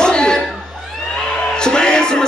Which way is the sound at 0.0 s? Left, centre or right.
Centre.